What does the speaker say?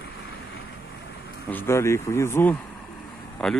Ждали их внизу, а люди.